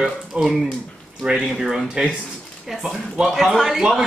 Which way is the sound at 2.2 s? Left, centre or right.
Centre.